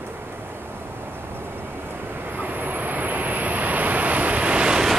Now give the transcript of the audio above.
(no speech)